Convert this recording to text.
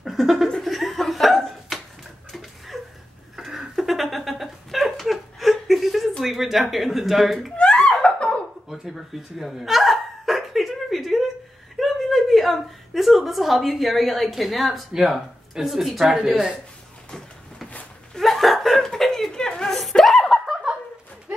You should just leave her down here in the dark. No! We'll tape our feet together. Can we tape our feet together? It'll be like the this will help you if you ever get like kidnapped. Yeah. It's This will teach you how to do it. You can't run. Stop!